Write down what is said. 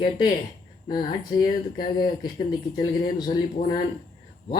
கேட்டு நான் ஆட்சி செய்யறதுக்காக கிஷ்கிந்தைக்கு செல்கிறேன்னு சொல்லி போனான்.